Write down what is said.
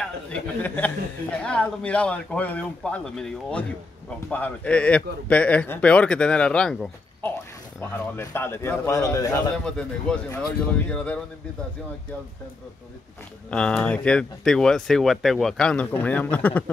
Y allá lo miraba el cogollo de un palo, mire, yo odio los pájaros. Es peor que tener arranco. Oh, los pájaros letales, No, pero ya hablemos de negocio, mejor yo lo que quiero hacer es una invitación aquí al centro turístico. Ah, que Cihuatehuacano, ¿cómo se llama?